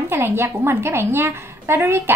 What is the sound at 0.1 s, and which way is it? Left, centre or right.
A woman's voice, right.